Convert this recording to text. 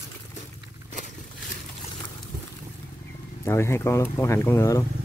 Trời, hai con luôn, con hành con ngựa luôn.